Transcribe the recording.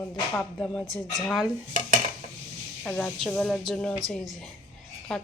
মধ্যে পাবদা মাছের ঝাল, আর রাত্রেবেলার জন্য আছে এই যে।